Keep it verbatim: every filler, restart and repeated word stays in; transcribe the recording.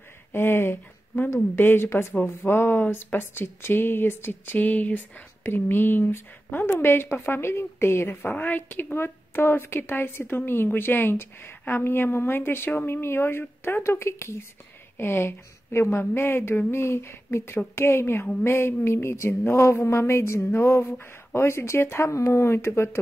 É, manda um beijo pras vovós, pras titias, titios, priminhos. Manda um beijo pra família inteira. Fala, ai, que gostoso que tá esse domingo, gente. A minha mamãe deixou o miojo tanto que quis. É, eu mamei, dormi, me troquei, me arrumei, mimi de novo, mamei de novo. Hoje o dia tá muito gostoso.